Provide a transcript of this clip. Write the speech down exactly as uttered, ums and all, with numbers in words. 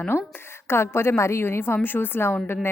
కాకపోతే మరీ యూనిఫామ్ షూస్లా ఉంటుంది.